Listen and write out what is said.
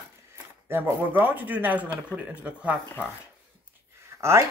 Then what we're going to do now is we're going to put it into the crock pot. I